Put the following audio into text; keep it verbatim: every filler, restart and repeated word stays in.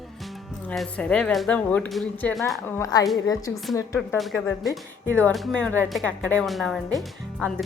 సరే వెళ్దాం, ఓటు గురించైనా ఆ ఏరియా చూసినట్టు ఉంటుంది కదండి. ఇదివరకు మేము రెంట్కి అక్కడే ఉన్నామండి. అందుకు.